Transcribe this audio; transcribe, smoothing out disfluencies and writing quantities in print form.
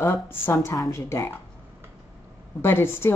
Up, sometimes you're down. But it's still